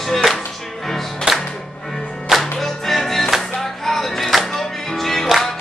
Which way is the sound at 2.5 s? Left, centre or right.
Centre.